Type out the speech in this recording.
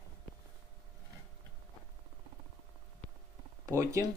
Потім.